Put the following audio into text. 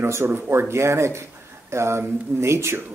Sort of organic nature.